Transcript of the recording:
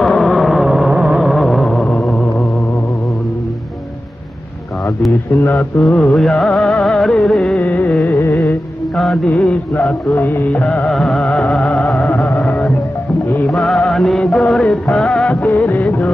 কাঁদিস না তুই আর রে, কাঁদিস না তুই আর, ইমানে জোরে থাকে রে।